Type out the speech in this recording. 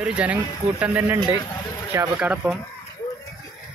ഒരു ജനക്കൂട്ടം തന്നെ ഉണ്ട് ഷാബക്കാടൊപ്പം.